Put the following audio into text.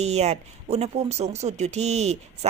ยส อุณหภูมิสูงสุดอยู่ที่